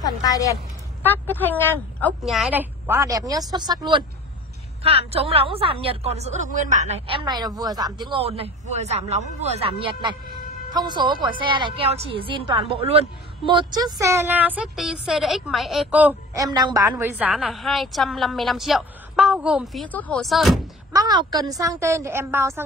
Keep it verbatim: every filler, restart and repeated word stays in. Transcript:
Phần tay đèn, các cái thanh ngang, ốc nhái đây, quá là đẹp nhá, xuất sắc luôn. Thảm chống nóng giảm nhiệt còn giữ được nguyên bản này. Em này là vừa giảm tiếng ồn này, vừa giảm nóng vừa giảm nhiệt này. Thông số của xe này keo chỉ zin toàn bộ luôn. Một chiếc xe Lacetti xê đê ích máy Eco em đang bán với giá là hai trăm năm mươi lăm triệu, bao gồm phí rút hồ sơ. Bác nào cần sang tên thì em bao sang.